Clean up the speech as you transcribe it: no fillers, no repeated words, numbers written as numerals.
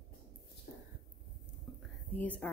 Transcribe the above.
These are